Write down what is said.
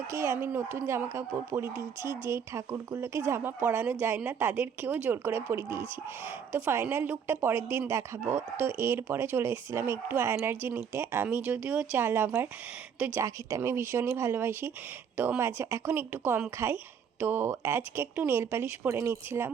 আমি নতুন জামা কাপড় পরিয়ে দিয়েছি, যেই ঠাকুরগুলোকে জামা পরানো যায় না তাদেরকেও জোর করে পরিয়ে দিয়েছি। তো ফাইনাল লুকটা পরের দিন দেখাবো। তো এরপরে চলে এসেছিলাম একটু এনার্জি নিতে। আমি যদিও চা লাভার, তো চা খেতে আমি ভীষণই ভালোবাসি, তো মাঝে এখন একটু কম খাই। তো আজকে একটু নেল পালিশ পরে নিচ্ছিলাম।